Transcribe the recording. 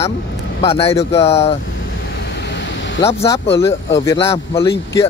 Bản này được lắp ráp ở Việt Nam và linh kiện.